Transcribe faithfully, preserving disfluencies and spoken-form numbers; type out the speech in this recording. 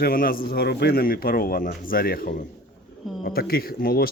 Вона з горобинами парована, з ореховим. Отаких молочних.